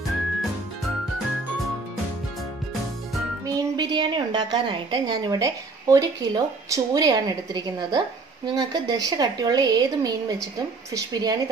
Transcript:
മീൻ ബിരിയാണി ഉണ്ടാക്കാനായിട്ട് ഞാനിവിടെ 1 കിലോ ചൂരയാണ് എടുത്തിരിക്കുന്നത്. നിങ്ങൾക്ക് ദശ കട്ടിയുള്ള ഏത് മീൻ വെച്ചിട്ടും ഫിഷ് ബിരിയാണി.